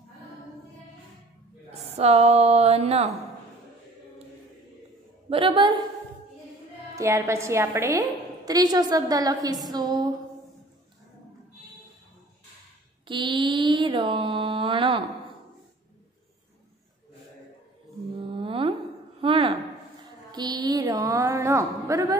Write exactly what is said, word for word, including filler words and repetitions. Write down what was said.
સન. બરોબર? ત્યાર પછી આપણે ત્રીજો શબ્દ લખીશું, કિરણ. હણ, કિરણ. બરોબર.